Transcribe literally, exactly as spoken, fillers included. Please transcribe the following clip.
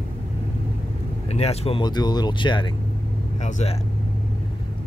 And that's when we'll do a little chatting. How's that?